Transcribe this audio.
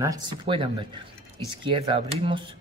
Si pueden ver, izquierda abrimos.